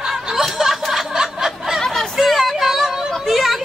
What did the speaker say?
Dia.